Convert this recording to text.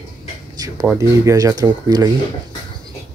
Você pode viajar tranquilo aí.